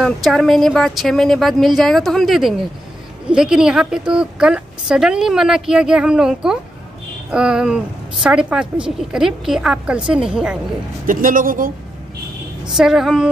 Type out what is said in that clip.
4 महीने बाद, 6 महीने बाद मिल जाएगा तो हम दे देंगे। लेकिन यहाँ पे तो कल सडनली मना किया गया हम लोगों को 5:30 बजे के करीब कि आप कल से नहीं आएंगे। कितने लोगों को? सर, हम